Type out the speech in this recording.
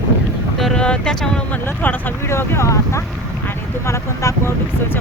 तर त्याच्यामुळं म्हणलं थोडासा व्हिडिओ घ्यावा आता आणि तुम्हाला पण दाखवा. डिक्सलच्या.